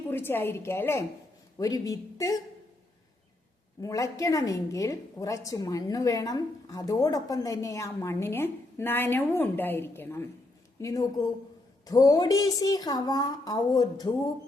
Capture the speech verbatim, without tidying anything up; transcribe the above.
കുറിച്ചായിരിക്കാം, അല്ലേ? ഒരു വിത്ത് മുളയ്ക്കണമെങ്കിൽ കുറച്ച് മണ്ണ് വേണം. അതോടൊപ്പം തന്നെ ആ മണ്ണിന് നനവും ഉണ്ടായിരിക്കണം. ഇനി നോക്കൂ, थोड़ी सी हवा और धूप.